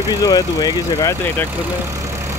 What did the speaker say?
भी जो है धुएं की शिकायत नहीं ट्रैक्टर में।